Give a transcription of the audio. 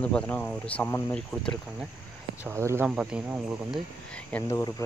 வந்து பார்த்தீங்கன்னா ஒரு சம்மன் மாதிரி கொடுத்துருக்காங்க. ஸோ அதில் தான் பார்த்தீங்கன்னா உங்களுக்கு வந்து எந்த ஒரு.